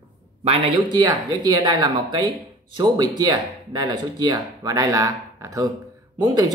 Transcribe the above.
Bài này dấu chia đây là một cái số bị chia, đây là số chia và đây là thương. Muốn tìm.